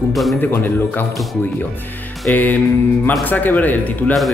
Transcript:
Puntualmente con el Holocausto judío. Mark Zuckerberg, el titular de